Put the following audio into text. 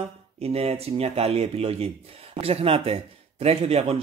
Είναι έτσι μια καλή επιλογή. Μην ξεχνάτε, τρέχει ο διαγωνισμός.